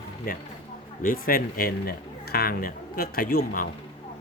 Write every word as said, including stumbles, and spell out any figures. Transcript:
เนี่ย หรือเส้นเอ็นเนี่ยข้างเนี่ยก็ขยุ่มเอา